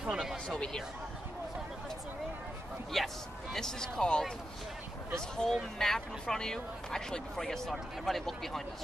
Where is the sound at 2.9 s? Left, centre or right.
Centre.